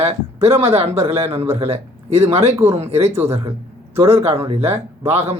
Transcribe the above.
பிரமத அன்பர்களே, நண்பர்களே, இது மறை கூறும் இறை தூதர்கள் தொடர் காணொலியில் பாகம்.